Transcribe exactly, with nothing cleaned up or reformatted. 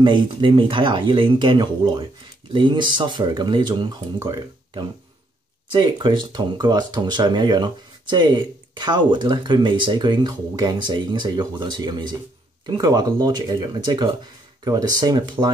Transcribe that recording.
未你未睇牙醫，你已經驚咗好耐，你已經 suffer 緊呢種恐懼咁，即係佢同佢話同上面一樣咯，即係 coward 咧，佢未死佢已經好驚死，已經死咗好多次咁意思。咁佢話個 logic 一樣，即係佢佢話 the same apply。